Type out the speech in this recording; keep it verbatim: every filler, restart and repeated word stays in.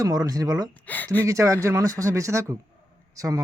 মরণশীল বলো? তুমি কি চাও একজন মানুষ সবসময় বেঁচে থাকুক? সম্ভব।